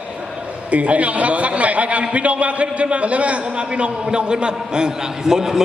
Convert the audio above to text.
พี่น้องครับสักหน่อยครับ พี่น้องมาขึ้นมา มาเลยไหม ขึ้นมาพี่น้องขึ้นมา หมด.